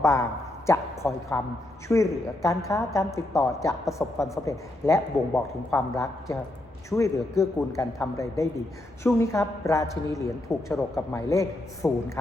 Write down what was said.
บางจะคอยความช่วยเหลือการค้าการติดต่อจะประสบความสำเร็จ และบ่งบอกถึงความรักจะช่วยเหลือเกื้อกูลกันทำอะไรได้ดี ช่วงนี้ครับ ราชินีเหรียญถูกโฉลกกับหมายเลข0ครับ